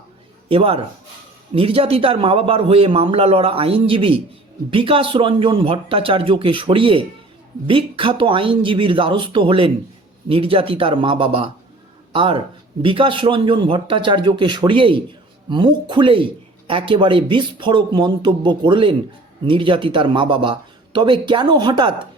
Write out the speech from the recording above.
এবার নির্যাতিতার মা বাবার হয়ে মামলা লড়া আইনজীবী বিকাশ রঞ্জন ভট্টাচার্যকে সরিয়ে বিখ্যাত আইনজীবীর দ্বারস্থ হলেন নির্যাতিতার মা বাবা। আর বিকাশ রঞ্জন ভট্টাচার্যকে সরিয়েই মুখ খুলেই একেবারে বিস্ফোরক মন্তব্য করলেন নির্যাতিতার মা বাবা। তবে কেন হঠাৎ